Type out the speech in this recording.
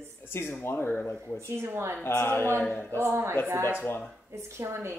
Season 1 or like which? Season 1. Season 1. Yeah. Oh my god. That's the best one. It's killing me.